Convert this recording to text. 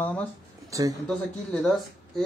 Nada más. Sí. Entonces aquí le das.